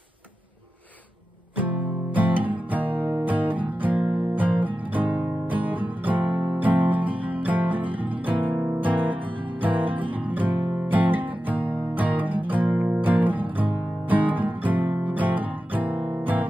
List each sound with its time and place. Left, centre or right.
1.6 s music: right
6.3 s music: right
6.6 s music: right